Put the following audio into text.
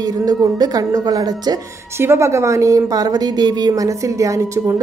ഇരുന്നു കൊണ്ട് കണ്ണുകളടച്ച് ശിവഭഗവാനെയും പാർവതീദേവിയെയും മനസ്സിൽ ധ്യാനിച്ചുകൊണ്ട്.